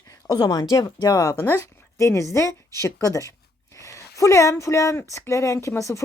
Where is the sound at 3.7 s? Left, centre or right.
Left.